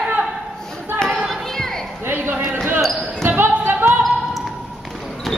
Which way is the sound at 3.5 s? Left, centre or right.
Right.